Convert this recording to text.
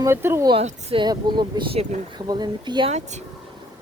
Метро це було б ще хвилин 5.